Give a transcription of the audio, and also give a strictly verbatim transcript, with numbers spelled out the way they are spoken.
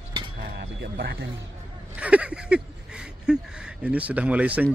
Ah, bikin berat ini. Ini sudah mulai senja.